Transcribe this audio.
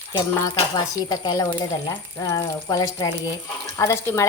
ಕೆಮ್ಮ, ಕಫ, ಶೀತಕ್ಕೆಲ್ಲ ಒಳ್ಳೆಯದಲ್ಲ, ಕೊಲೆಸ್ಟ್ರಾಲ್ಗೆ. ಆದಷ್ಟು ಮಳೆ.